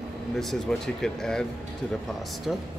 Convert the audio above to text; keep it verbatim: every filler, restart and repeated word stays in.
This is what you could add to the pasta.